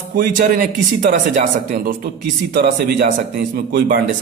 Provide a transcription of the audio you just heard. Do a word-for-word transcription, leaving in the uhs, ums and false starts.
कोई चरण या किसी तरह से जा सकते हैं दोस्तों, किसी तरह से भी जा सकते हैं, इसमें कोई बाउंडेशन।